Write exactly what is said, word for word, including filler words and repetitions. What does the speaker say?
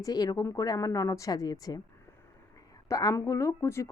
যে এরকম করে আমার ননদ সাজিয়েছে। তো আমগুলো কুচি।